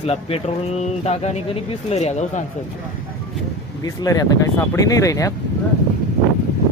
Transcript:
Petrol टाका आणि कधी बिसलरी जाऊ सांगतो. बिसलरी आता काही सापडी नाही राहिली.